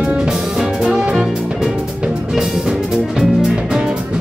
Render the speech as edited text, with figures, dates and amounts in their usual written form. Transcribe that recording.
(no speech)